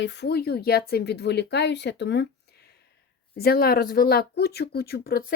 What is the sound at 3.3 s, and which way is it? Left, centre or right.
Speech, left.